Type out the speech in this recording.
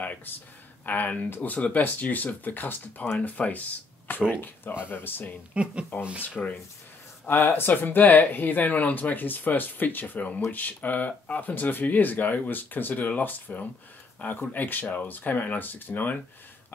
Gags, and also the best use of the custard pie in the face trick that I've ever seen on screen. So from there, he then went on to make his first feature film, which up until a few years ago was considered a lost film, called Eggshells. Came out in 1969.